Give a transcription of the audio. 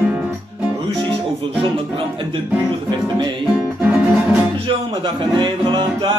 Ruzies over zonnebrand en de buren vechten mee. Zomerdag in Nederland.